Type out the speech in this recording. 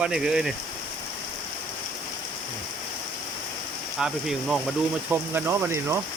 นี่คือเนี่ย พาพี่ๆน้องๆมาดูมาชมกันเนาะวันนี้เนาะ